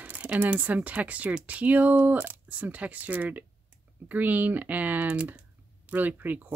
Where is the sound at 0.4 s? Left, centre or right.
Right.